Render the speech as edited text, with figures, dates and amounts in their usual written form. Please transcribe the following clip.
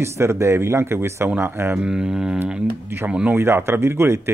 Mr. Devil, anche questa è una diciamo novità tra virgolette.